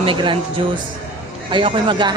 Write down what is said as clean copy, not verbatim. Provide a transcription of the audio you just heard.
Pomegranate juice. Ay, ako'y mag